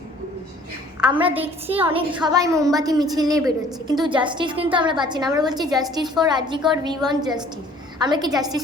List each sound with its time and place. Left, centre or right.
1.1 s a woman's voice: centre